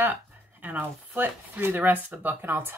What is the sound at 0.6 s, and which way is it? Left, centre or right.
Speech, right.